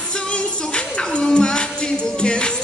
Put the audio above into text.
So all of my people can.